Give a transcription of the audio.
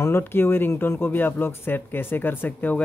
Download किए हुए ringtone को भी आप लोग सेट कैसे कर सकते हो।